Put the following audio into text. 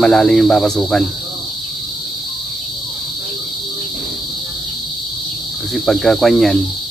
Malalim yung papasukan. Kasi pagka kwan yan,